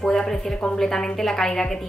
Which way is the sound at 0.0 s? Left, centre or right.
Centre.